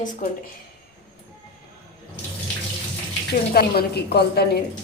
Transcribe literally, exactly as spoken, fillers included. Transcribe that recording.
చేసుకోండి. చూడండి, మనకి కొలత అనేది.